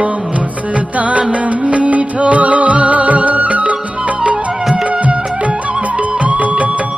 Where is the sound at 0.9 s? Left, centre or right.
Right.